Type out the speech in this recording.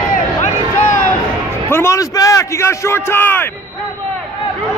On your toes. Put him on his back. You got a short time.